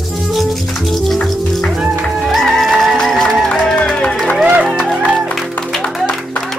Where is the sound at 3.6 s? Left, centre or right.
Centre.